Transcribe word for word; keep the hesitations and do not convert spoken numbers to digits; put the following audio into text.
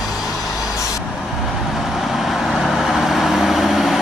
(no speech)